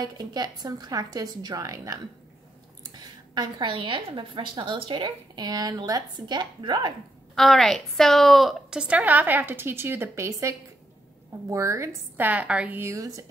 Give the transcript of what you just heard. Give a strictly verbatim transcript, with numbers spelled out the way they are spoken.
And get some practice drawing them. I'm Carlianne, I'm a professional illustrator, and let's get drawing. All right, so to start off, I have to teach you the basic words that are used.